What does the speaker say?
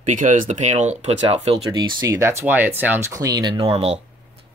Because the panel puts out filter DC. That's why it sounds clean and normal.